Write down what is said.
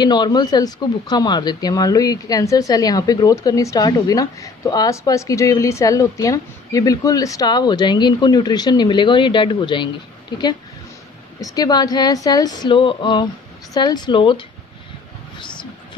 ये normal sales को भूखा मार देती है। मान लो ये कैंसर सेल यहाँ पे ग्रोथ करनी स्टार्ट होगी ना, तो आसपास की जो ये वाली सेल होती है ना, ये बिल्कुल स्टार्व हो जाएंगी, इनको न्यूट्रिशन नहीं मिलेगा और ये डेड हो जाएंगी, ठीक है। इसके बाद है सेल स्लोथ।